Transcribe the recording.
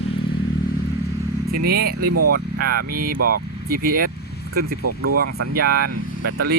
ทีนี้รีโมทมีบอก GPS ขึ้น 16 ดวงสัญญาณแบตเตอรี่